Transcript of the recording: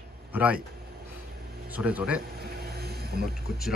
プライ、それぞれこちら。